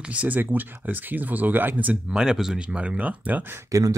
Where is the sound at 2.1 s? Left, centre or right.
Centre.